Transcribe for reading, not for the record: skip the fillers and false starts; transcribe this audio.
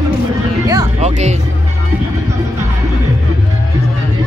Yuk. Oke.